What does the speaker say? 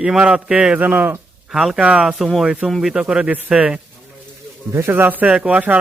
ইমারতকে যেন হালকা চুমোয় চুম্বিত করে দিচ্ছে। ভেসে যাচ্ছে কুয়াশার।